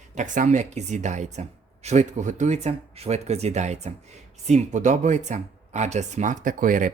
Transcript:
Так само, як і з'їдається. Швидко готується, швидко з'їдається. Всім подобається, адже смак такої рибки.